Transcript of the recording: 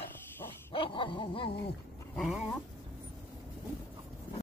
(no speech)